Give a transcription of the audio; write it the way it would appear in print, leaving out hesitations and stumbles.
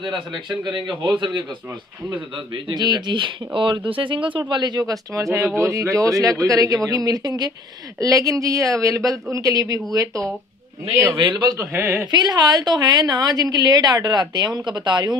13 selection करेंगे wholesale के customers, उनमें से 10 भेज देंगे। जी जी। और दूसरे सिंगल सूट वाले जो कस्टमर्स हैं वो जी जो सिलेक्ट करेंगे वही मिलेंगे, लेकिन जी अवेलेबल उनके लिए भी हुए तो नहीं अवेलेबल तो हैं फिलहाल तो है ना, जिनके लेट ऑर्डर आते हैं उनका बता रही हूँ।